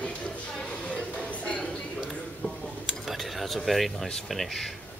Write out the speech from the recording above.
But it has a very nice finish.